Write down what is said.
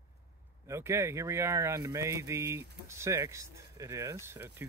Okay, here we are on May the 6th, it is,